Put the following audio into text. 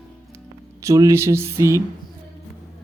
40-এর C.